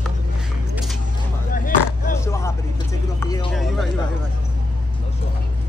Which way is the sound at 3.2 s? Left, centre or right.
Centre.